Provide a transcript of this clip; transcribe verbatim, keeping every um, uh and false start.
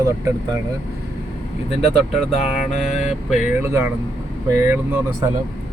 തൊട്ടടുത്താണ്. ഇതിന്റെ തൊട്ടടുത്താണ് പേള് കാണുന്നത്. പേളെന്ന് പറഞ്ഞ സ്ഥലം.